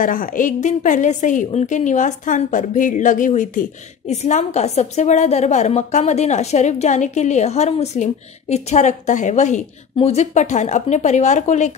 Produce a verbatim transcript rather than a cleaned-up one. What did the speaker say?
रहा। एक दिन पहले से ही उनके निवास स्थान पर भीड़ लगी हुई थी। इस्लाम का सबसे बड़ा दरबार मक्का मदीना शरीफ जाने के लिए हर मुस्लिम इच्छा रखता है। वहीं मुजीब पठान अपने परिवार को लेकर।